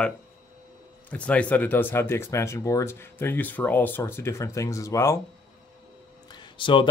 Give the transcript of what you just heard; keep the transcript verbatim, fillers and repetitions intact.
It's nice that it does have the expansion boards. They're used for all sorts of different things as well. So